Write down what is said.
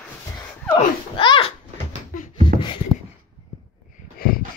Ah!